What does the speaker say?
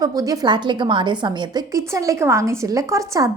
ഇപ്പോൾ പുതിയ ഫ്ലാറ്റിലേക്ക് മാറിയ സമയത്ത് കിച്ചണിലേക്ക് വാങ്ങിച്ചിട്ടുള്ള കുറച്ച്.